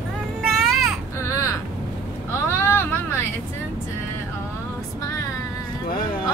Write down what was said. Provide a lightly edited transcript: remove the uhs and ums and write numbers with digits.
Oh, mama, it's oh, smile. Smile.